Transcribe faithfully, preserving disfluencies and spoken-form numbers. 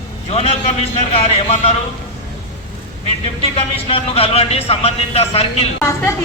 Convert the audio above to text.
Zonal commissioner గారు ఏమన్నారు? మీ deputy కమిషనర్ను కలవండి, సంబంధిత సర్కిల్. వస్తే.